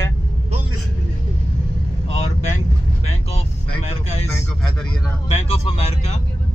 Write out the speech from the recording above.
और Bank of America is Bank of Haider, Bank of America.